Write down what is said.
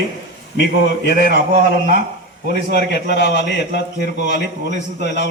మీకు ఏదైనా అపోహలున్నా పోలీసు వారికి ఎట్లా రావాలి, ఎట్లా చేరుకోవాలి, పోలీసులతో ఎలా.